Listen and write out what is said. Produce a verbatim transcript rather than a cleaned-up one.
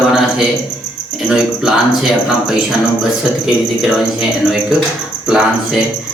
કરવાના છે એનો એક પ્લાન છે. આપણા પૈસાનો બચત કઈ રીતે કરવાની છે એનો એક પ્લાન છે.